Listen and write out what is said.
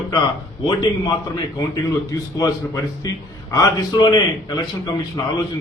యొక్క ఓటింగ్ మాత్రమే కౌంటింగ్ లో తీసుకోవాల్సిన పరిస్థితి. ఆ దిశలోనే ఎలక్షన్ కమిషన్ ఆలోచన.